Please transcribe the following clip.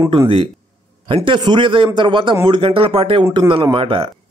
ఉంటుంది. అంటే సూర్యోదయం తర్వాత 3 గంటల పాటే ఉంటుందన్నమాట.